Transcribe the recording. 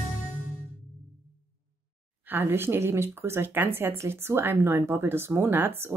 Hallöchen, ihr Lieben, ich begrüße euch ganz herzlich zu einem neuen Bobble des Monats.